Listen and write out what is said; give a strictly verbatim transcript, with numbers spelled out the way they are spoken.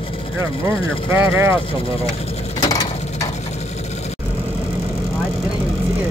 You gotta move your fat ass a little. I didn't even see it.